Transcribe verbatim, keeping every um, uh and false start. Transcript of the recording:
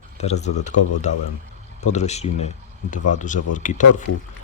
Teraz dodatkowo dałem pod rośliny dwa duże worki torfu.